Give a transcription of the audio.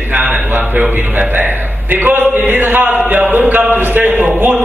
Kan wan pe obino me tero. Because in this house we have not come to stay for good.